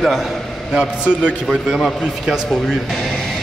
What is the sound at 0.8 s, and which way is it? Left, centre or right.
Speech, right.